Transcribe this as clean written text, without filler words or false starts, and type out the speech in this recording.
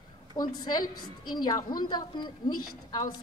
Und selbst in Jahrhunderten nicht aus.